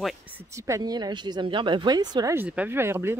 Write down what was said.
Ouais, ces petits paniers là, je les aime bien. Bah, vous voyez ceux-là, je les ai pas vus à Herblay.